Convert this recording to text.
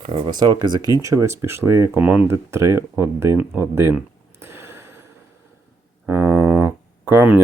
Веселки закінчились, пішли команди 3-1-1. Камня.